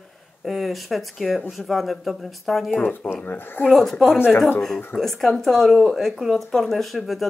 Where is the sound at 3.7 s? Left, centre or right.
Centre.